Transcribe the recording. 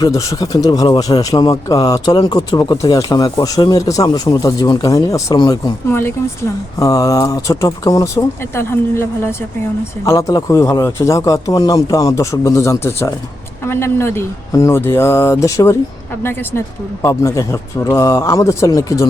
প্রিয় দর্শক, আপনাদের ভালোবাসায় আসলাম চলেন কর্তৃপক্ষ থেকে আসলাম এক অসহায় মেয়ের কাছে। আমরা শুনবো তার জীবন কাহিনী। আসসালামু আলাইকুম। ওয়ালাইকুম আসসালাম। ছোট্ট আপু, কেমন আছো? এই তো আলহামদুলিল্লাহ ভালো আছি, আপনি কেমন আছেন? আল্লাহ তাআলা খুবই ভালো লাগছে। যাই হোক, তোমার নামটা আমার দর্শক বন্ধু জানতে চায়। আমার নাম নদী। নদী, দেশের বাড়ি? আপনার কাশনাথপুর। পাবনা কেশবপুর। আমাদের চ্যানেলে কি জন্য?